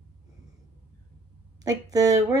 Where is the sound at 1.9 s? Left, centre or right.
Centre.